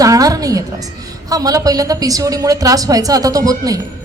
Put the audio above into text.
जाणार नाही आहे त्रास. हां, मला पहिल्यांदा PCODमुळे त्रास व्हायचा, आता तो होत नाही.